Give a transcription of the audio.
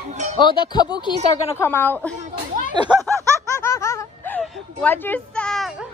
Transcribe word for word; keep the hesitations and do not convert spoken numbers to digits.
Oh, the kabukis are gonna come out. Watch your step.